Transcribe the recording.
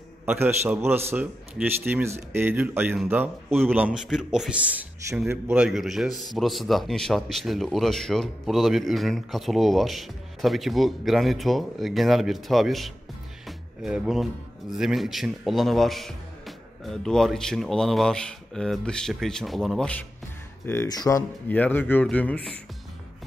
Arkadaşlar, burası geçtiğimiz Eylül ayında uygulanmış bir ofis. Şimdi burayı göreceğiz. Burası da inşaat işleriyle uğraşıyor. Burada da bir ürünün kataloğu var. Tabii ki bu granito genel bir tabir. Bunun zemin için olanı var, duvar için olanı var, dış cephe için olanı var. Şu an yerde gördüğümüz